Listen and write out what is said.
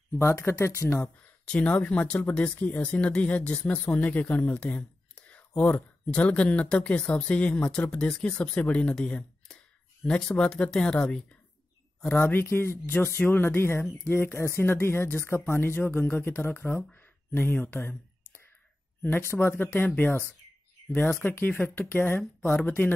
बात करते हैं चिनाब। चिनाब हिमाचल प्रदेश की ऐसी नदी है जिसमें सोने के कण मिलते हैं और जल घनत्व के हिसाब से ये हिमाचल प्रदेश की सबसे बड़ी नदी है। नेक्स्ट बात करते हैं रावी। रावी की जो सियूल नदी है ये एक ऐसी नदी है जिसका पानी जो गंगा की तरह खराब नहीं होता है। नेक्स्ट बात करते हैं ब्यास। ब्यास का की फैक्टर क्या है? पार्वती।